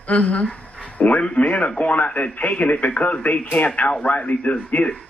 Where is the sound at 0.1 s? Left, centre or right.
Left.